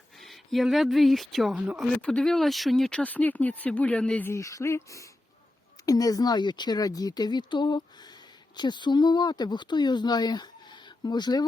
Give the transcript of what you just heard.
Я ледве їх тягну, але подивилась, що ні часник, ні цибуля не зійшли. І не знаю, чи радіти від того, чи сумувати, бо хто його знає, можливо.